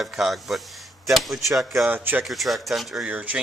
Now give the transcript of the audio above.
Cog. But definitely check your track tension or your chain.